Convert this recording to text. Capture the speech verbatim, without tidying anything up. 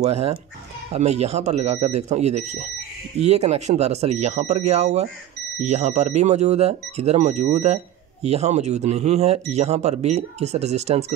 हुआ है। अब मैं यहाँ पर लगा कर देखता हूँ, ये देखिए ये कनेक्शन दरअसल यहाँ पर गया हुआ है, यहाँ पर भी मौजूद है, इधर मौजूद है, यहाँ मौजूद नहीं है, यहाँ पर भी इस रेजिस्टेंस के।